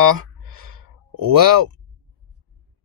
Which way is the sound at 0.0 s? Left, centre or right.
Right.